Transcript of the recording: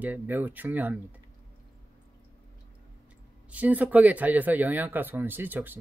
게 매우 중요합니다. 신속하게 잘려서 영양가 손실이 적습니다.